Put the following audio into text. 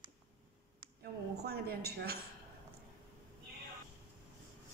要不我们换个电池。